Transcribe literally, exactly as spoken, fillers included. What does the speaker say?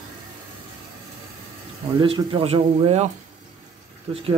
On laisse le purgeur ouvert. Tout ce qui est